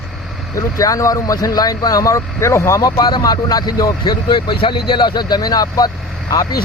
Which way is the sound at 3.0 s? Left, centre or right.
Left.